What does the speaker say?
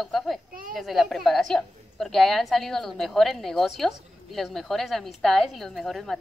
Un café, desde la preparación, porque ahí han salido los mejores negocios y las mejores amistades y los mejores matrimonios.